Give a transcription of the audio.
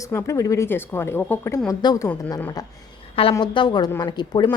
చేసుకున్నప్పుడు విడివిడిగా చేసుకోవాలి. ఒక్కొక్కటి ముద్ద అవుతూ ఉంటుంది అనమాట. అలా ముద్ద అవ్వకూడదు మనకి పొడి.